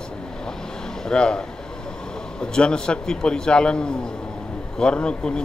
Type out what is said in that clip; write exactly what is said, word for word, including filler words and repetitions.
र जनशक्ति परिचालन गर्नको निम्ति।